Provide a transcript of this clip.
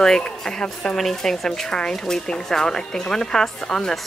Like, I have so many things. I'm trying to weed things out. I think I'm gonna pass on this.